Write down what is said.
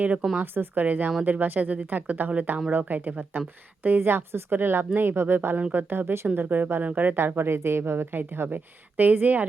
এরকম আফসোস করে যে আমাদের বাসায় যদি থাকতো তাহলে তো আমরাও খাইতে পারতাম। তো এই যে আফসোস করে লাভ নাই, এভাবে পালন করতে হবে, সুন্দর করে পালন করে তারপরে যে এভাবে খাইতে হবে। তো এই যে আর।